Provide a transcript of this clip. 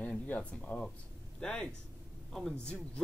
Man, you got some ups. Thanks. I'm in zero.